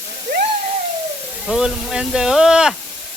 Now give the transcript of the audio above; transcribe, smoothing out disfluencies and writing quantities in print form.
Full enjoy હો.